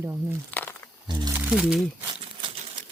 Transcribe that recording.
ดอกหนึ่ง นี่ดี